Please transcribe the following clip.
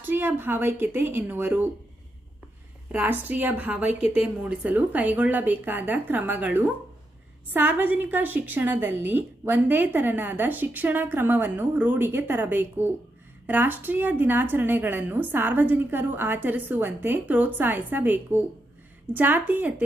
ರಾಷ್ಟ್ರೀಯ ಭಾವೈಕ್ಯತೆ ಎನ್ನುವರು. ರಾಷ್ಟ್ರೀಯ ಭಾವೈಕ್ಯತೆ ಮೂಡಿಸಲು ಕೈಗೊಳ್ಳಬೇಕಾದ ಕ್ರಮಗಳು: ಸಾರ್ವಜನಿಕ ಶಿಕ್ಷಣದಲ್ಲಿ ಒಂದೇ ತೆರನಾದ ಶಿಕ್ಷಣ ಕ್ರಮವನ್ನು ರೂಢಿಗೆ ತರಬೇಕು. ರಾಷ್ಟ್ರೀಯ ದಿನಾಚರಣೆಗಳನ್ನು ಸಾರ್ವಜನಿಕರು ಆಚರಿಸುವಂತೆ ಪ್ರೋತ್ಸಾಹಿಸಬೇಕು. ಜಾತೀಯತೆ.